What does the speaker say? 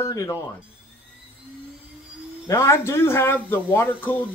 Turn it on. Now I do have the water-cooled